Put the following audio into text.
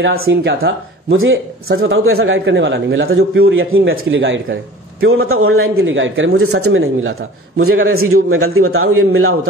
मेरा सीन क्या था, मुझे सच बताऊं तो ऐसा गाइड करने वाला नहीं मिला था जो प्योर यकीन बैच के लिए गाइड करे, प्योर मतलब ऑनलाइन के लिए गाइड करे, मुझे सच में नहीं मिला था। मुझे अगर ऐसी जो मैं गलती बता रहा हूँ ये मिला होता।